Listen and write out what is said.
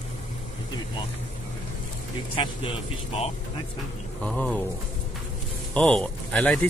Little bit more. You catch the fish ball. Thanks, man. Oh, I like this.